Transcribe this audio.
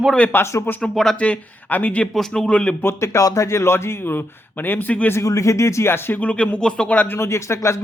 পড়বে, 500 প্রশ্ন পড়াচ্ছে আমি যে প্রশ্নগুলো প্রত্যেকটা অধ্যায় যে লজিক মানে এমসিকিউ এসিকিউ লিখে দিয়েছি, আর সেগুলোকে মুখস্থ করার জন্য যে এক্সট্রা ক্লাসগুলো।